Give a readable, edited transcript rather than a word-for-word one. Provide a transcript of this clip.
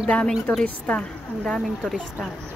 Ang daming turista. Ang daming turista.